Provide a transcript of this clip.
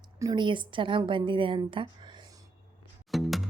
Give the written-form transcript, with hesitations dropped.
ನೋಡಿ ಎಷ್ಟು ಚೆನ್ನಾಗಿ ಬಂದಿದೆ ಅಂತ.